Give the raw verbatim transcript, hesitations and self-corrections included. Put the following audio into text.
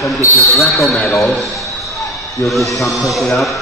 Come get your Greco medals. You'll just come pick it up.